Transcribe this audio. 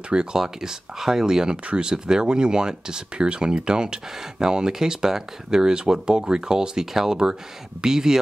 3 o'clock is highly unobtrusive. There when you want it, disappears when you don't. Now on the case back, there is what Bulgari calls the caliber BVL.